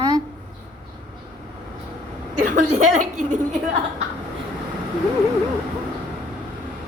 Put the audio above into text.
เดี๋ยวเรียนกินอย่างนี้ละ